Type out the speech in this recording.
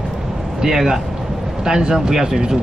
第二个，单身不要随便住。